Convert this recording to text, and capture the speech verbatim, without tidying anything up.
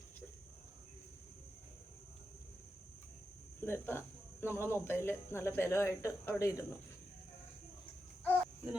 ഇതിപ്പോൾ നമ്മളെ മൊബൈൽ നല്ല ബലമായിട്ട് അവിടെ ഇരുന്നു.